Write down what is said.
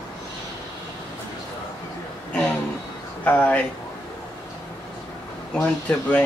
And I want to bring